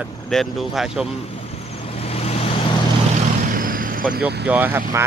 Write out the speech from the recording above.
เดินดูพาชม คนยกยอครับมา